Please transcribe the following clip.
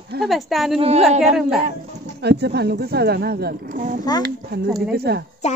होबासो दानो नों होआखै आरो होमबा। आচ্ছা, फानलु गोसा जानो हागोन? फानलु जि गोसा।